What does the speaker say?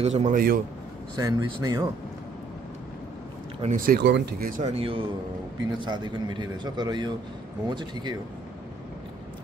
चाहिँ मलाई यो स्यान्डविच नै हो। अनि सेकुवा पनि ठिकै छ, अनि यो पिनट सादेको पनि मिठै रहेछ, तर यो मोमो चाहिँ ठिकै हो।